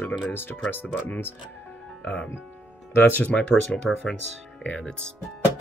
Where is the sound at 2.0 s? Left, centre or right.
Left.